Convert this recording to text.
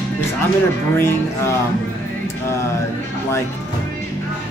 Is I'm gonna bring like.